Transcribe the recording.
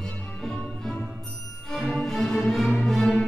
(no speech)